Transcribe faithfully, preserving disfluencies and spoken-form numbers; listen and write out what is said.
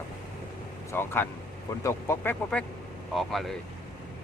สองคันฝนตกป๊อกแป๊กป๊อกแป๊กออกมาเลย